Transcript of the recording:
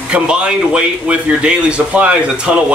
Combined weight with your daily supplies, a ton of